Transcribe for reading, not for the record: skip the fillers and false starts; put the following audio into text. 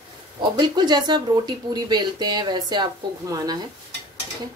और बिल्कुल जैसे आप रोटी पूरी बेलते हैं वैसे आपको घुमाना है, ठीक है।